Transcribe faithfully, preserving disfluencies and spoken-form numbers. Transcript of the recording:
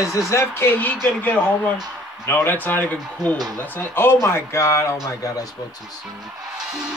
Is F K E gonna get a home run? No, that's not even cool. That's not. Oh my god. Oh my god. I spoke too soon.